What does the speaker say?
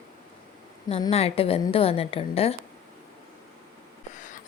നന്നായിട്ട് വെന്ത് വന്നിട്ടുണ്ട്.